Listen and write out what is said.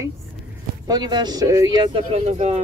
Ponieważ ja zaplanowałam.